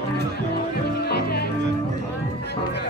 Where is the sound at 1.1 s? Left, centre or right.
Left.